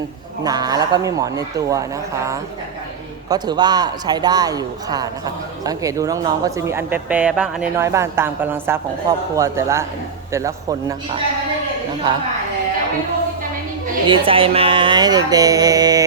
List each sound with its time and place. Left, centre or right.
0.4 s a man's voice: centre
3.2 s a man's voice: centre
13.8 s a man's voice: centre